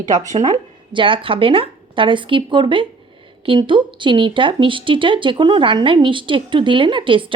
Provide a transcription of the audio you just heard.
এটা অপশনাল, যারা খাবে না তারা স্কিপ করবে, কিন্তু চিনিটা মিষ্টিটা যে কোনো রান্নায় মিষ্টি একটু দিলে না টেস্টটা।